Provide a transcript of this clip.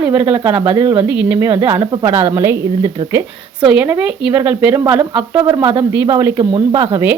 இவர்களுக்கான பதில்கள் வந்து இன்னுமே வந்து அனுப்பப்படாமலே இருந்துட்டு இருக்கு. ஸோ எனவே இவர்கள் பெரும்பாலும் அக்டோபர் மாதம் தீபாவளிக்கு முன்பாகவே.